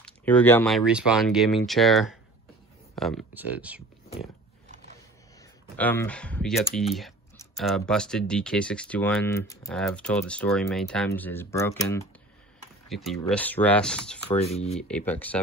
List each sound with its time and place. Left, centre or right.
0.0 s speech: centre
5.8 s speech: centre
14.4 s speech: centre
14.8 s speech: centre